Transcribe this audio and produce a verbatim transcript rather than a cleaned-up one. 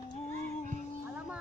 Alamak.